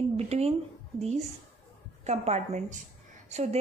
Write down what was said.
In between these compartments. So